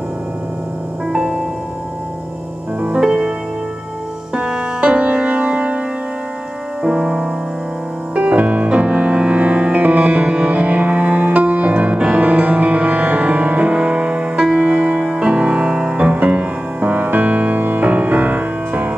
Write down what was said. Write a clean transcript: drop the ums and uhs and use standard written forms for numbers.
(no speech)